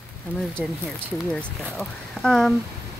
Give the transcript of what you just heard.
I moved in here 2 years ago.